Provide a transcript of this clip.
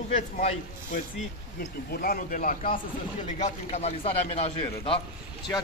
Veți mai păți, nu știu, burlanul de la casă să fie legat în canalizarea menajeră, da? Ceea